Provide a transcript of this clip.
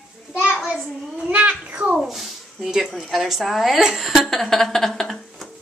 That was not cool. Then you do it from the other side.